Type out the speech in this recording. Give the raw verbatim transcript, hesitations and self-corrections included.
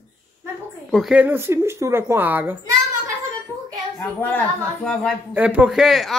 Mas por quê? Porque não se mistura com a água. Não, mas eu quero saber por quê. Eu Agora a sua vai pro É porque a